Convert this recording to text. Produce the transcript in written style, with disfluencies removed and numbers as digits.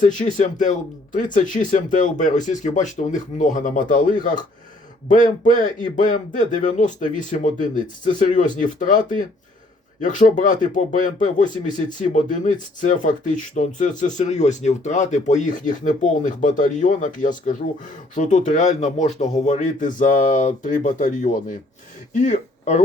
36 МТЛ, 36 МТЛБ російських, бачите, у них много на мотолигах. БМП і БМД 98 одиниць. Це серйозні втрати. Якщо брати по БМП 87 одиниць, це фактично це серйозні втрати по їхніх неповних батальйонах. Я скажу, що тут реально можна говорити за три батальйони. І